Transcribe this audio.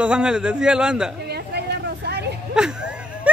Los Ángeles del Cielo anda. Que habías traído a Rosario.